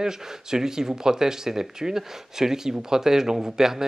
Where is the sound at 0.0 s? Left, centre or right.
Centre.